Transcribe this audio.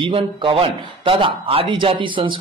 જીવન કવન તથા આદિજાતિ.